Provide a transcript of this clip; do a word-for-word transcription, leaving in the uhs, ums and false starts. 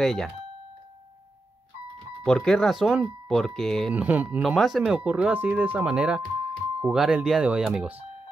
Estrella. ¿Por qué razón? Porque no, nomás se me ocurrió así de esa manera jugar el día de hoy, amigos.